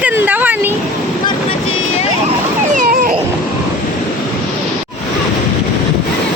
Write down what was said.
गंदा पाणी.